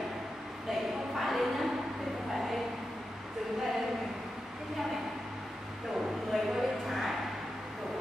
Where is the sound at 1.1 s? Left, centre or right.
Centre.